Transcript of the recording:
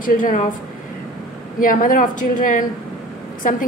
Children of, yeah, mother of children, something.